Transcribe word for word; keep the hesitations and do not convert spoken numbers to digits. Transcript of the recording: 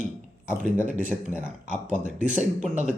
அப்படிங்கிறத டிசைட் பண்ணிடுறாங்க. அப்போ அந்த டிசைட் பண்ணதுக்கு.